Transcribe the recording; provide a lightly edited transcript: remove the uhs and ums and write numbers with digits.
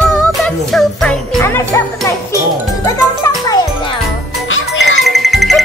Oh, that's so frightening. I'm myself with my feet. Look how soft I am now. Everyone!